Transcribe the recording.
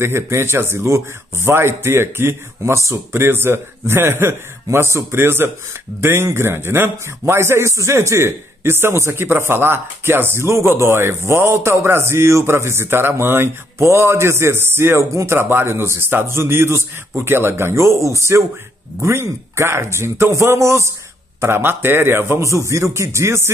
De repente a Zilu vai ter aqui uma surpresa, né? Uma surpresa bem grande, né? Mas é isso, gente. Estamos aqui para falar que a Zilu Godoy volta ao Brasil para visitar a mãe, pode exercer algum trabalho nos Estados Unidos, porque ela ganhou o seu Green Card. Então vamos para a matéria, vamos ouvir o que disse.